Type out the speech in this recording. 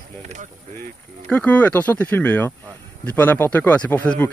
Coucou, attention, t'es filmé, hein. Dis pas n'importe quoi, c'est pour Facebook.